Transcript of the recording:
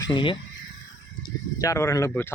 છે, 4 વર્ષ લગભગ.